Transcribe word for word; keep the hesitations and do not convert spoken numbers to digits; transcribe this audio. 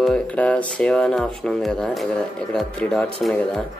ఇక్కడ సేవ్ అనే ఆప్షన్ ఉంది కదా, ఇక్కడ ఇక్కడ త్రీ డాట్స్ ఉన్నాయి కదా.